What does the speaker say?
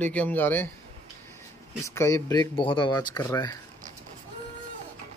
लेके हम जा रहे हैं। इसका ये ब्रेक बहुत आवाज़ कर रहा है।